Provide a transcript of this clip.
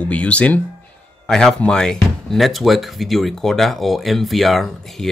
We'll be using. I have my network video recorder or NVR here.